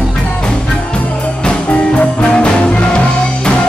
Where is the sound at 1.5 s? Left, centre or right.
Left.